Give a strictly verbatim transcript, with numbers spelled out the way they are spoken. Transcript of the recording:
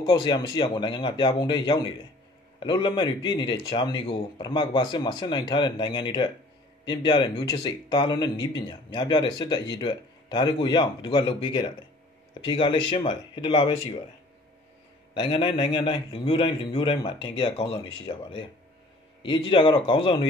ကောက်စရာမရှိအောင်ကိုနိုင်ငံကပြာပုံထဲရောက်နေတယ်။အလုပ်လက်မဲ့တွေပြည့်နေတဲ့ဂျာမနီကိုပထမကမ္ဘာစစ်မှာစစ်နိုင်ထားတဲ့နိုင်ငံတွေထက်ပြင်းပြတဲ့မျိုးချစ်စိတ်၊သာလွန်တဲ့နည်းပညာ၊များပြားတဲ့စစ်တပ်အရေအတွက်ဒါတွေကိုရအောင်ဘယ်သူကလုပ်ပေးခဲ့တာလဲ။အဖြေကလည်းရှင်းပါတယ်။ဟစ်တလာပဲရှိပါတယ်။နိုင်ငံတိုင်းနိုင်ငံတိုင်းလူမျိုးတိုင်းလူမျိုးတိုင်းမှာအထင်ကရခေါင်းဆောင်တွေရှိကြပါတယ်။အရေးကြီးတာကတော့ခေါင်းဆောင်တွေ